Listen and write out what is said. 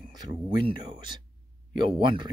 Through windows. You're wondering.